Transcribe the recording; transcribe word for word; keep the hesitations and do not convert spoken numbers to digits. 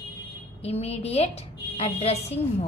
Immediate addressing mode.